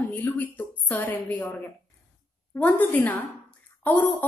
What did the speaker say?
ನಿಲುವಿತ್ತು sir MV ಅವ್ರಿಗೆ. ಒಂದು ದಿನ ಅವರು.